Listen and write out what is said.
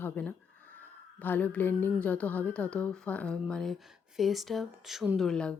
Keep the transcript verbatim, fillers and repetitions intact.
হবে না। ভালো ব্লেন্ডিং যত হবে তত মানে ফেসটা সুন্দর লাগবে।